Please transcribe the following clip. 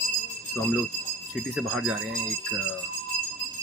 सो हम लोग सिटी से बाहर जा रहे हैं एक।